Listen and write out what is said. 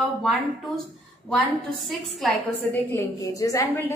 1 to 6 glycosidic linkages, and we'll